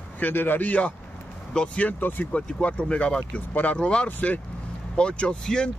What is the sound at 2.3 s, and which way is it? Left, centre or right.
Speech, centre.